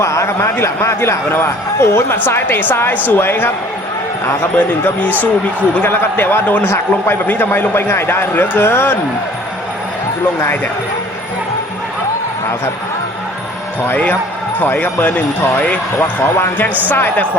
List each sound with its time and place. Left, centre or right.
0.0 s a man's voice: left
0.3 s speech: left
2.3 s a man's voice: left
5.2 s speech: left
5.9 s a man's voice: left
10.4 s a man's voice: left
13.8 s a man's voice: left